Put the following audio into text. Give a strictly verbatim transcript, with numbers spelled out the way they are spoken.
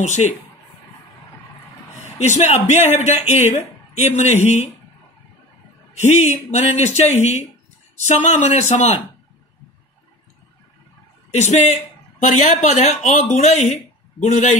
से। इसमें अव्यय है बेटा एव, एव मने ही, ही मने निश्चय ही, समा मने समान। इसमें पर्याय पद है अगुण ही गुण।